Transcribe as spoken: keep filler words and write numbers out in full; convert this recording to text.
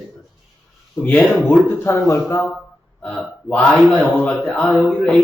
그럼 얘는 뭘 뜻하는 걸까? 아, y가 영으로 갈 때, 아, 여기를.